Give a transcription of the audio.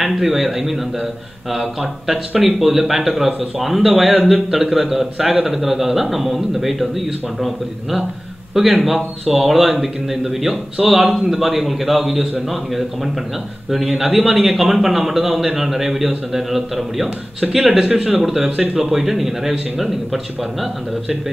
Pantry wire, ஐ மீன் அந்த touch பண்ணி போகுதுல பேண்டோகிராஃப், so அந்த வயர் வந்து தடுக்கிறதுக்காக, சேகை தடுக்கிறதுக்காக தான் நம்ம வந்து இந்த வெயிட்டை வந்து யூஸ் பண்ணுறோம், புரியுதுங்களா? ஓகே நண்பா, ஸோ அவ்வளோதான் இந்த வீடியோ. ஸோ அடுத்து இந்த மாதிரி உங்களுக்கு ஏதாவது வீடியோஸ் வேணும்னா நீங்கள் அதை கமெண்ட் பண்ணுங்கள். ஸோ நீங்கள் அதிகமாக நீங்கள் கமெண்ட் பண்ணால் மட்டும் தான் வந்து என்னால் நிறைய வீடியோஸ் வந்து என்னால் தர முடியும். ஸோ கீழே டிஸ்கிரிப்ஷனில் கொடுத்த வெப்சைட்குள்ளே போயிட்டு நீங்கள் நிறைய விஷயங்கள் நீங்கள் படிச்சு பாருங்கள். அந்த வெப்சைட் பேர்.